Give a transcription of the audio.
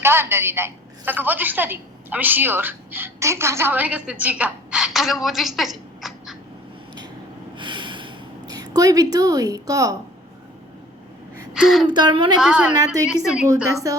ক্যালেন্ডারই নাই। কালকে 25 তারিখ, আমি শিওর। তুই তোর জামাইয়ের কাছে জিগা, কালকে 25 তারিখ। কইবি তুই ক। তুই তোর মনে হইতেছে না তুই কিছু বলতেছ।